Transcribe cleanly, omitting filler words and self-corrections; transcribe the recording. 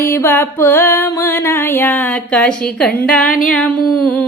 बाप मनाया काशी खंडान्यामू.